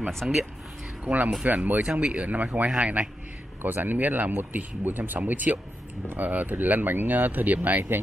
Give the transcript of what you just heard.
Bản xăng điện cũng là một phiên bản mới trang bị ở năm 2022 này, có giá niêm yết là 1 tỷ 460 triệu. Thời điểm lăn bánh thời điểm này thì anh.